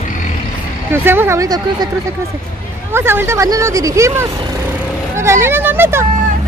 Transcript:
Crucemos, abuelito, cruce, cruce, cruce. Vamos, abuelito, ¿para dónde nos dirigimos? ¿Los mamita?